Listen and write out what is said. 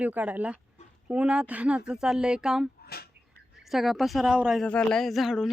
काढायला. उन्हात तानाचं चाललंय काम, सगळा पसारा आवरायचा चाललाय झाडून.